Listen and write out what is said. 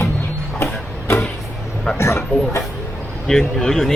ผัดผักบุ้ง ยืนถืออยู่นี่